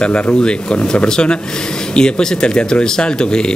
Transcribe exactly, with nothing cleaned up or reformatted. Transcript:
Larrude con otra persona. Y después está el Teatro del Salto, que